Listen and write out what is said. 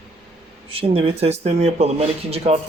Şimdi bir testlerini yapalım. Ben ikinci karton